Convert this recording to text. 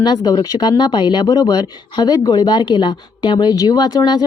गौरक्षकांना पाहिल्याबरोबर हवेत गोळीबार केला. त्यामुळे जीव वाचवण्यासाठी.